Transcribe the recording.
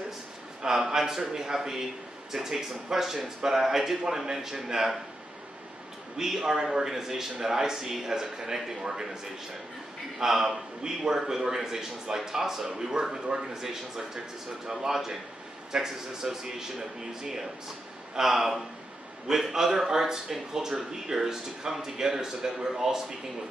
I'm certainly happy to take some questions, but I did want to mention that we are an organization that I see as a connecting organization. We work with organizations like TAASA. We work with organizations like Texas Hotel Lodging, Texas Association of Museums, with other arts and culture leaders to come together so that we're all speaking with